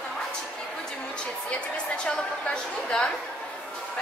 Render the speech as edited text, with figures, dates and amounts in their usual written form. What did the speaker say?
Мальчики, и будем учиться. Я тебе сначала покажу, да?